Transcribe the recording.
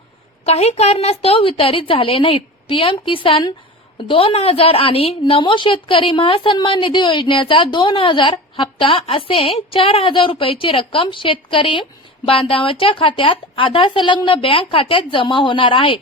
काही कारणास्तव वितरित झाले नाहीत. पीएम किसान 2000 आणि नमो शेतकरी महासन्मान निधी योजनेचा 2000 हप्ता असे 4000 रुपयाची रक्कम शेतकरी बांधवाच्या खात्यात, आधार संलग्न बँक खात्यात जमा होणार आहे.